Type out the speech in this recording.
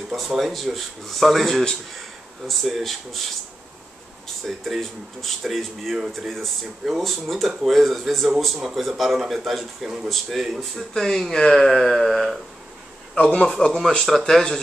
Eu posso falar em discos. Fala em discos. Não sei, acho que uns, sei, uns 3 mil, 3 a 5. Eu ouço muita coisa, às vezes eu ouço uma coisa, paro na metade porque eu não gostei, enfim. Você tem alguma estratégia?